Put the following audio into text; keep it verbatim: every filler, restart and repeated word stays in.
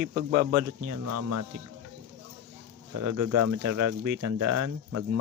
Pagbabalot niya mga kamatik. Pag gagamit ng rugby, tandaan, mag